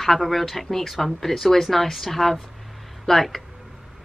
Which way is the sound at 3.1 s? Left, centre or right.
Centre.